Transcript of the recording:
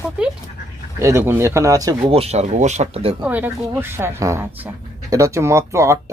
Cocopeat. এই দেখুন এখানে আছে গোবর সার, গোবর সারটা দেখুন। ও, এটা গোবর সার। হ্যাঁ। আচ্ছা, এটা হচ্ছে মাত্র 8।